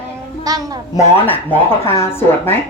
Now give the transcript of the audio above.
ตั้งครับ หมอน่ะ หมอเขาพาสวดไหม